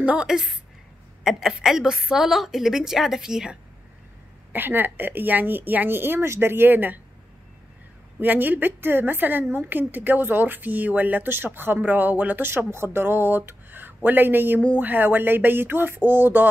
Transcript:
ناقص ابقى في قلب الصاله اللي بنتي قاعدة فيها. إحنا يعني إيه مش دريانه؟ ويعني إيه البت مثلا ممكن تتجوز عرفي، ولا تشرب خمره، ولا تشرب مخدرات، ولا ينيموها، ولا يبيتوها في أوضة؟